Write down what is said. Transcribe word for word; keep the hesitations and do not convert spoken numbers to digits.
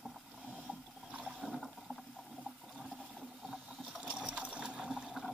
(no speech)